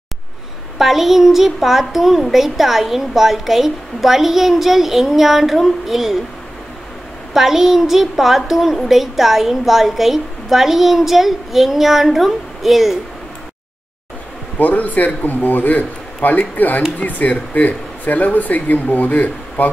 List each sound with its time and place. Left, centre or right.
0.7 s a child's voice: centre
7.3 s a child's voice: centre
14.6 s speech: left